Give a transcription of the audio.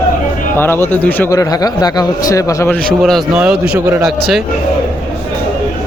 পারাবতে 200 করে ডাকা হচ্ছে, পাশাপাশি শুভরাজ 9ও 200 করে ডাকছে।